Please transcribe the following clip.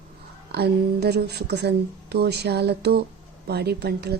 అందరూ సుఖ సంతోషాలతో పాడి పంటల.